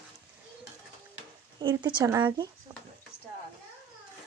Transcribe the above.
ಈ ರೀತಿ ಚೆನ್ನಾಗಿ.